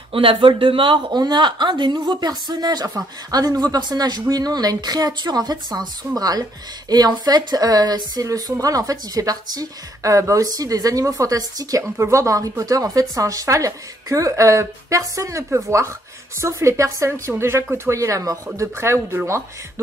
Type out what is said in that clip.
On a Voldemort, on a un des nouveaux personnages, enfin un des nouveaux personnages, oui et non, on a une créature, en fait c'est un sombral. Et en fait c'est le sombral, en fait il fait partie aussi des animaux fantastiques. On peut le voir dans Harry Potter, en fait c'est un cheval que personne ne peut voir, sauf les personnes qui ont déjà côtoyé la mort, de près ou de loin.